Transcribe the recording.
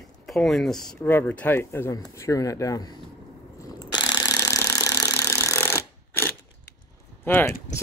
Pulling this rubber tight as I'm screwing that down.